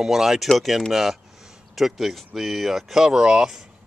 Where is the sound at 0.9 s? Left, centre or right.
Centre.